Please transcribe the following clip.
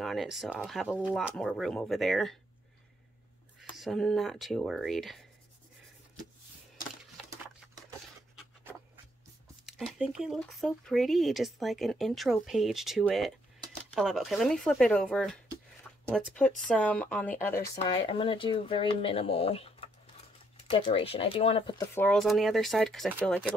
On it, so I'll have a lot more room over there. So I'm not too worried. I think it looks so pretty, just like an intro page to it. I love it. Okay, let me flip it over. Let's put some on the other side. I'm going to do very minimal decoration. I do want to put the florals on the other side because I feel like it'll